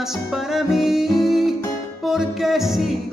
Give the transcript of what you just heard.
Para mí, porque sigo.